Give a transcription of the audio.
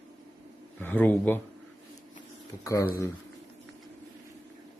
Груба. Показую.